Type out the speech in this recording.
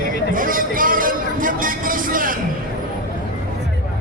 Vellakkadan Kuttikrishnan.